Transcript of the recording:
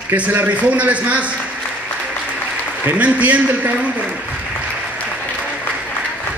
Que se la rifó una vez más. Que no entiende el cabrón, pero...